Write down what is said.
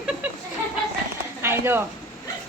આઈ જો.